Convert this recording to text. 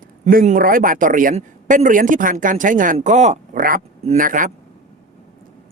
100 บาทต่อเหรียญเป็นเหรียญที่ผ่านการใช้งานก็รับนะครับ